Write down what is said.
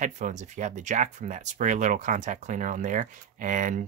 Headphones, if you have the jack from that, spray a little contact cleaner on there and